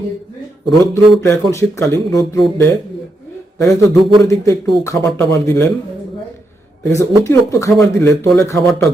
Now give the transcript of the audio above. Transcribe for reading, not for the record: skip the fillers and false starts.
রৌদ্র উঠলে, এখন শীতকালীন রৌদ্র উঠলে দেখা যাচ্ছে দুপুরের দিক থেকে একটু খাবার টাবার দিলেন, দেখা যাচ্ছে অতিরিক্ত খাবার দিলে তলে খাবারটা।